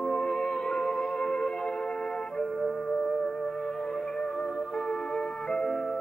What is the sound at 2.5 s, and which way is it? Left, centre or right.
Music, centre.